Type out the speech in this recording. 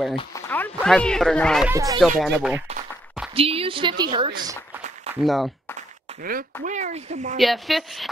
Private or not, it's still bannable. Do you use 50 hertz? No. Where is the mark? Yeah,